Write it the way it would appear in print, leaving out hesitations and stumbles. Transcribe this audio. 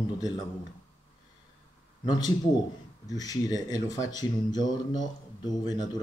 Del lavoro. Non si può riuscire, e lo faccio in un giorno dove naturalmente.